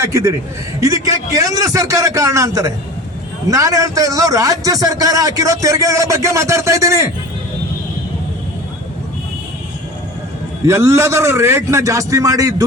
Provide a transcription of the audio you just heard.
ಹಾಕಿದ್ದೀರಿ. ಇದಕ್ಕೆ ಕೇಂದ್ರ ಸರ್ಕಾರ ಕಾರಣ ಅಂತಾರೆ. ನಾನು ಹೇಳ್ತಾ ಇರೋದು ರಾಜ್ಯ ಸರ್ಕಾರ ಹಾಕಿರೋ ತೆರಿಗೆಗಳ ಬಗ್ಗೆ ಮಾತಾಡ್ತಾ ಇದ್ದೀನಿ. ಎಲ್ಲದರ ರೇಟ್ನ ಜಾಸ್ತಿ ಮಾಡಿ.